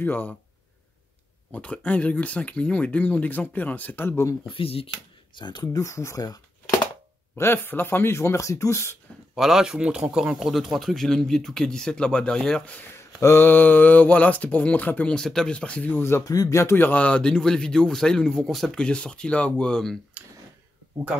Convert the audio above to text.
À entre 1,5 million et 2 millions d'exemplaires, hein, cet album en physique. C'est un truc de fou, frère. Bref, la famille, je vous remercie tous. Voilà, je vous montre encore 2-3 trucs. J'ai le NBA 2K17 là-bas derrière. Voilà, c'était pour vous montrer un peu mon setup. J'espère que cette vidéo vous a plu. Bientôt, il y aura des nouvelles vidéos. Vous savez, le nouveau concept que j'ai sorti là où.